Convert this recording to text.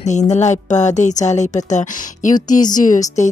Hneina laipa dei châ leipa ta, UT zy, state.